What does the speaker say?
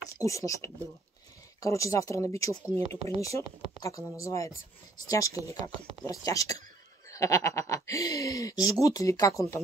Вкусно, что было. Короче, завтра на бечевку мне эту принесет. Как она называется? Стяжка или как? Растяжка. Жгут или как он там.